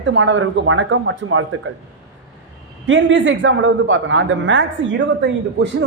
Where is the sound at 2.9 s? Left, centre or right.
Right.